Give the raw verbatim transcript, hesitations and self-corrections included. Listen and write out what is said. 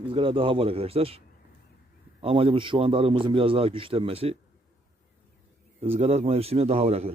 Izgara daha var arkadaşlar. Amacımız şu anda arımızın biraz daha güçlenmesi. Izgara mevsimine daha var arkadaşlar.